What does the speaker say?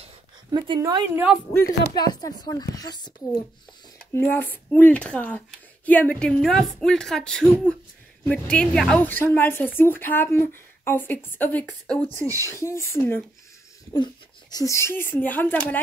Mit den neuen Nerf Ultra Blastern von Hasbro. Nerf Ultra. Hier mit dem Nerf Ultra 2, mit dem wir auch schon mal versucht haben, auf XOXO zu schießen. Und zu schießen. Wir haben es aber leider